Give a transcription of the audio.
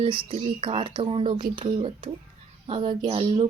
ನಿಲ್ಲಿಸ್ತೀವಿ. Car ತೊಗೊಂಡೋಗಿದ್ರು ಇವತ್ತು, ಹಾಗಾಗಿ ಅಲ್ಲೂ.